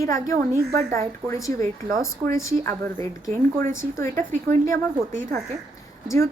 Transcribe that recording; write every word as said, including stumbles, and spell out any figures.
এর আগে অনেকবার ডায়েট করেছি, ওয়েট লস করেছি, আবার ওয়েট গেইন করেছি, তো এটা ফ্রিকোয়েন্টলি আমার হতেই থাকে। যেহেতু।